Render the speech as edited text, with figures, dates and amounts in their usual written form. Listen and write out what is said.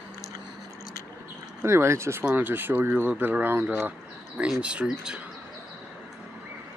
Anyway, just wanted to show you a little bit around Main Street.